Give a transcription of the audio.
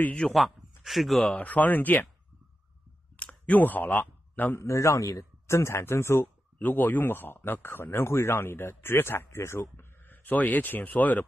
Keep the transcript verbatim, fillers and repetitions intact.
一句话，是个双刃剑，用好了能能让你增产增收，如果用不好，那可能会让你的绝产绝收。所以也请所有的。